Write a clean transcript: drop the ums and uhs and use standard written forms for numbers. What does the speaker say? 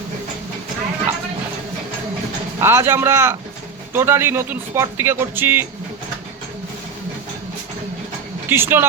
আজ আমরা টোটালি নতুন স্পট থেকে করছি কৃষ্ণনগর।